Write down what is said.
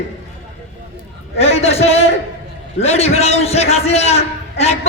এই দেশের লেডি ফেরাউন শেখ হাসিনা এক।